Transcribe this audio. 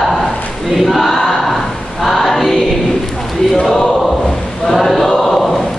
Lima, anim, pito, walo.